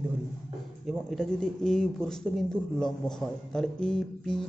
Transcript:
ধরি এবং এটা যদি এই উপরস্থ বিন্দুর লম্ব হয়, তাহলে এই পি।